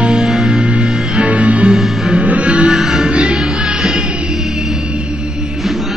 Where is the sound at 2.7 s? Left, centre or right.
Centre.